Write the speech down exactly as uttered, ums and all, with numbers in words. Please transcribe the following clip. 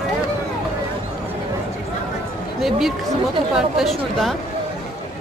Ve bir kısım otopark da şurada.